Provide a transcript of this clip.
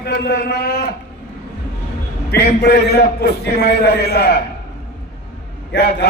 सिकंदरनं पिंपळे दिला, कुस्तीमय झालेला या.